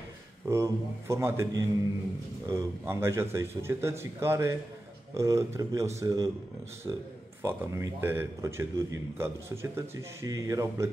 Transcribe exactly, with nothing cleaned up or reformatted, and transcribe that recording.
Formate din angajați ai societății care trebuiau să, să facă anumite proceduri în cadrul societății și erau plătiți.